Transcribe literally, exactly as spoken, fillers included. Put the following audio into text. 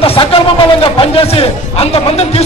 సంకల్ప బలంగా పనిచేసి అంతమందిని.